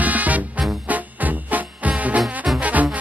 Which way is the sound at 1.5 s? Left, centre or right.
Right.